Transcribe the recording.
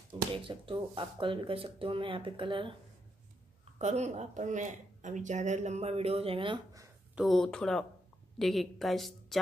देख सकते हो, आप कलर भी कर सकते हो। मैं यहाँ पे कलर करूँगा, पर मैं अभी ज़्यादा लंबा वीडियो हो जाएगा ना, तो थोड़ा देखिए गाइस।